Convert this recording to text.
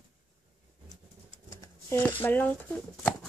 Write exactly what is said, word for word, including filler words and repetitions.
네, 말랑풀.